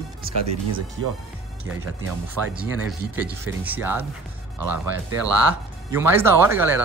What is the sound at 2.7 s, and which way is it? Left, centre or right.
Speech, centre.